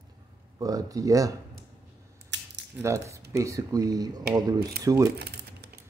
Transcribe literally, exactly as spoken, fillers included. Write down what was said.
But yeah, that's basically all there is to it.